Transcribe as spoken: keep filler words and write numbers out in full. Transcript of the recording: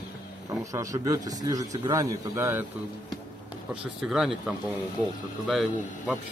Потому что ошибетесь, слижете грани, тогда это под шестигранник там, по-моему, болт, и тогда его вообще.